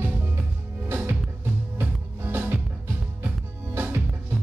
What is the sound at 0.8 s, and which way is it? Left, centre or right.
Music, right.